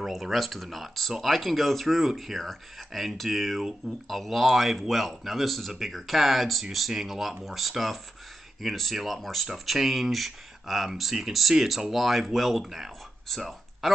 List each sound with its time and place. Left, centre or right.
0.0 s speech: centre